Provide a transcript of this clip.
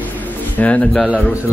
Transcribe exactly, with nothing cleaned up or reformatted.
Yan, naglalaro sila.